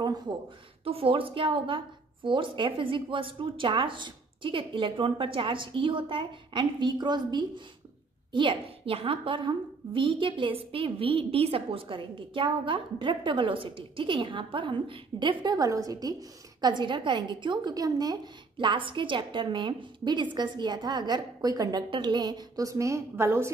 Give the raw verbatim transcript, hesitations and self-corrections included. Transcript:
हो तो फोर्स क्या होगा? Force F is equal to charge, ठीक है, इलेक्ट्रॉन पर चार्ज ई होता है and V cross B. Here यहाँ पर हम v के प्लेस पे V D suppose करेंगे, क्या होगा? ड्रिफ्ट वेलोसिटी, ठीक है। यहाँ पर हम drift velocity consider करेंगे, क्यों? क्योंकि हमने लास्ट के चैप्टर में भी डिस्कस किया था, अगर कोई कंडक्टर लें तो उसमें वेलोसिटी।